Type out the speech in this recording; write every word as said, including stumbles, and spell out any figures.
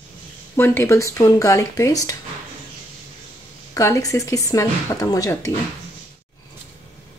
One tablespoon garlic paste. Garlic से इसकी smell ख़त्म हो जाती है।